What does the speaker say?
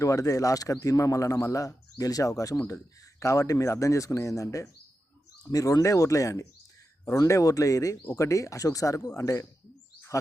పడితే లాస్ట్కి తీన్మార్ మల్లన్న మళ్ళీ గెలిచే అవకాశం ఉంటుంది. కాబట్టి మీరు అర్థం చేసుకునేది ఏంటంటే మీరు రెండే ఓట్లు వేయండి. రెండే ఓట్లు వేయరి. ఒకటి అశోక్ సార్కు అంటే.